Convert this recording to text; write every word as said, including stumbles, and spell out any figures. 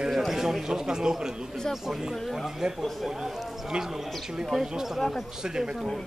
Takže oni zostanú, oni, oni nepo, oni, my sme útočili a oni zostanú sedem metrov.